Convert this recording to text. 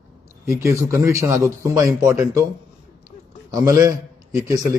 ಈ case conviction ಆಗೋದು ತುಂಬಾ ಇಂಪಾರ್ಟೆಂಟು. ಆಮೇಲೆ ಈ ಕೇಸಲ್ಲಿ.